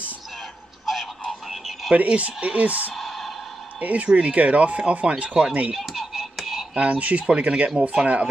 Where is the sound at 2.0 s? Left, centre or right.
Right.